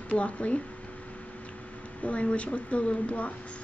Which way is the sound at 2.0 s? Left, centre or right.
Left.